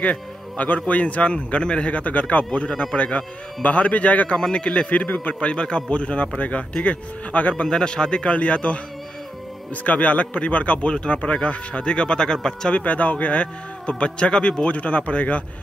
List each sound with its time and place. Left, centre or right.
0.0 s music: left
0.8 s speech: left
3.0 s speech: left
3.6 s speech: left
7.6 s speech: centre; by 8.7 s left
9.8 s speech: left; by 12.7 s centre
12.7 s speech: left
14.7 s speech: left